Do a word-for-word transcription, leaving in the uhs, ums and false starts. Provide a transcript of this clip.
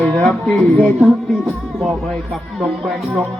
นะครับที่ เกต้องปี มอบให้กับน้องแบงค์น้อง